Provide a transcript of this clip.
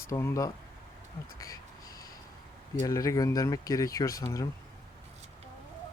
Onu da artık bir yerlere göndermek gerekiyor sanırım.